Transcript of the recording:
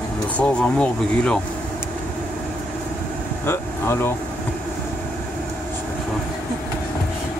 רחוב המור בגילו. הלו. סליחה.